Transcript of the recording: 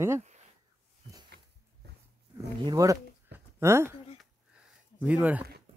होइन? भिरबाट, भिरबाट।